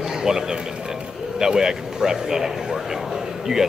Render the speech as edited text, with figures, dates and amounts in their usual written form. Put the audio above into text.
one of them, and that way I can prep without having to work. And you guys.